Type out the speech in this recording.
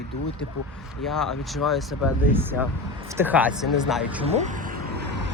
Йду, типу, я відчуваю себе десь в Техасі, не знаю чому.